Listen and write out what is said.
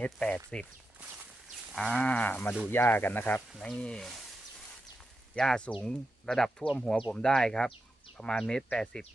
1.80 เมตรมาดูหญ้ากันนะครับนี่ หญ้าสูงระดับท่วมหัวผมได้ครับ ประมาณ1.80 เมตร